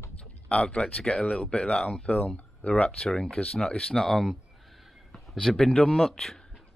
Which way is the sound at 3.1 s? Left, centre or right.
Centre.